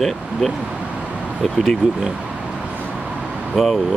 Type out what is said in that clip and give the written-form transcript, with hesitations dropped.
That pretty good, yeah. Wow.